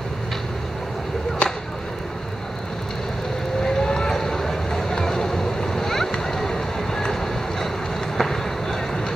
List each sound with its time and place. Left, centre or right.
1.4 s chop: left
3.6 s vehicle: left
8.2 s a sound: centre